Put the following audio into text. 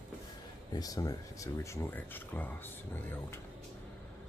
Here's some of its original etched glass, you know, the old.